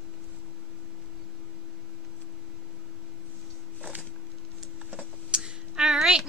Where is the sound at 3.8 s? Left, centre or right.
Right.